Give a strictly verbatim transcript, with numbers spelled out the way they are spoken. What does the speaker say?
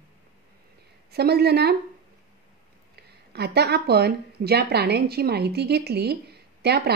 समजलं ना? आता आपण ज्या प्राण्यांची माहिती घेतली त्या.